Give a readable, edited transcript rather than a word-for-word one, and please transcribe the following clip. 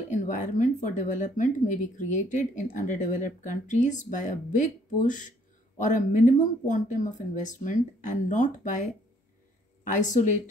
Environment for development may be created in underdeveloped countries by a big push or a minimum quantum of investment and not by isolated.